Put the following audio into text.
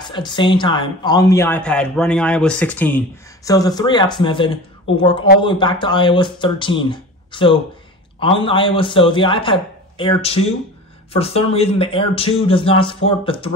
At the same time on the iPad running iOS 16. So the 3 apps method will work all the way back to iOS 13. So on iOS, so the iPad Air 2, for some reason the Air 2 does not support the